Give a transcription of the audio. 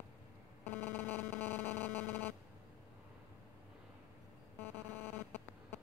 (no speech)